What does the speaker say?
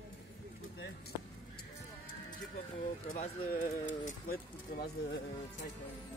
Куди? Типу, привезли плитку, привезли цей.